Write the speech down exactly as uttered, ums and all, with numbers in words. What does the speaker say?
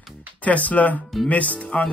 Tesla missed on